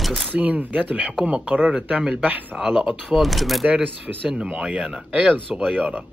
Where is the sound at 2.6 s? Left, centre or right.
Centre.